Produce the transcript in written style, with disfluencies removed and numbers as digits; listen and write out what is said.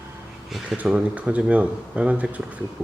이렇게 전원이 켜지면 빨간색, 초록색.